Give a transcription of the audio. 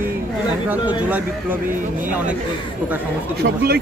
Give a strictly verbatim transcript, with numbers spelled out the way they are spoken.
সংক্রান্ত জুলাই বিপ্লবী নিয়ে অনেক প্রকার সংস্কৃতি। সবগুলোই।